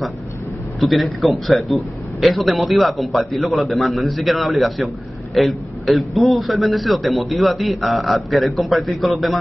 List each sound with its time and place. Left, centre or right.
0.7 s a man's voice: centre